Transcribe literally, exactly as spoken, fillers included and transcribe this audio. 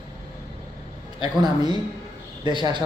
এখন আমি দেশে আসার।